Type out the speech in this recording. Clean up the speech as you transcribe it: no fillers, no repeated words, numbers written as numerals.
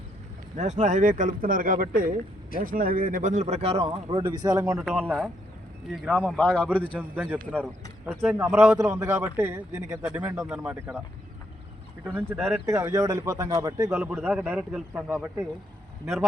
National highway కలుపుతున్నారు కాబట్టి national highway నిబంధనల ప్రకారం రోడ్డు విశాలంగా ఉండటం వల్ల ఈ గ్రామం బాగా అభివృద్ధి చెందుతుందని చెప్తున్నారు. ప్రత్యేకంగా అమరావతిలో ఉంది కాబట్టి దీనికి ఇంత డిమాండ్ ఉందన్నమాట. ఇక్కడ ఇటు నుంచి డైరెక్ట్గా విజయవాడ వెళ్ళిపోతాం కాబట్టి, గొల్లపూడి దాకా డైరెక్ట్గా వెళ్ళిపోతాం కాబట్టి నిర్మాణ.